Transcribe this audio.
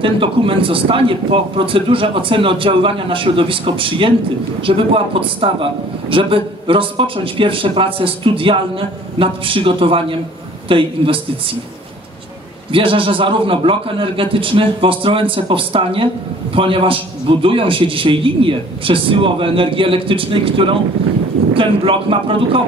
Ten dokument zostanie po procedurze oceny oddziaływania na środowisko przyjęty, żeby była podstawa, żeby rozpocząć pierwsze prace studialne nad przygotowaniem tej inwestycji. Wierzę, że zarówno blok energetyczny w Ostrołęce powstanie, ponieważ budują się dzisiaj linie przesyłowe energii elektrycznej, którą ten blok ma produkować.